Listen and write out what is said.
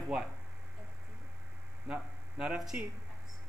What? FT. Not FT.